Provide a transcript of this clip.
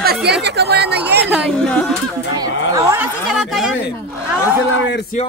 Paciencia como la Nayeli. Ay, no. Ahora sí se va a caer. Esa es la versión.